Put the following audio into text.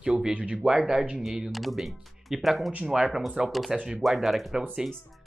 que eu vejo de guardar dinheiro no Nubank. E para continuar, para mostrar o processo de guardar aqui para vocês,